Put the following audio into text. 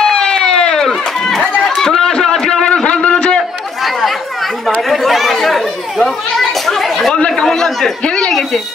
চলে আসো, আজকে আমাদের গোল তুলেছে। বললে কেমন লাগছে? হেভি লেগেছে।